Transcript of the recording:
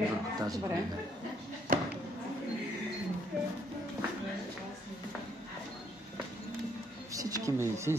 Върху тази книга. Всички медицински